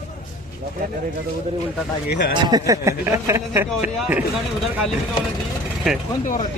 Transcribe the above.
लफड़ा करेगा तो उधर ही उल्टा टांगेगा. इधर पहले से क्या हो रहा है, उधर उधर खाली भी तो होना चाहिए. कोणती?